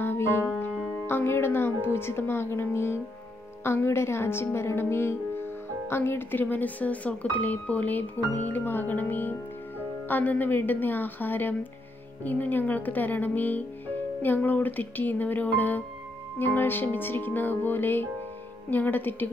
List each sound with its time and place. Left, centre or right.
0.0 s music: left
1.0 s speech: left